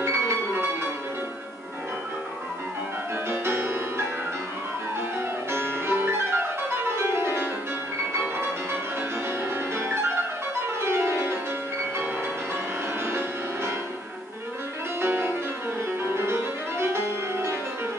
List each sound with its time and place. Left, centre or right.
0.0 s music: right
3.3 s music: right
5.5 s music: right
10.8 s music: right
15.0 s music: right